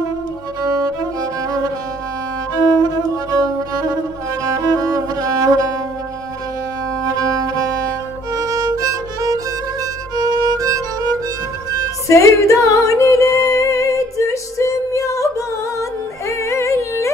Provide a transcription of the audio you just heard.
Sevdan ile düştüm yaban.